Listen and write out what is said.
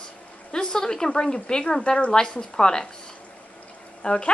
This is so that we can bring you bigger and better licensed products. Okay.